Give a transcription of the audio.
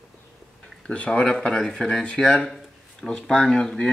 Entonces ahora, para diferenciar los paños bien.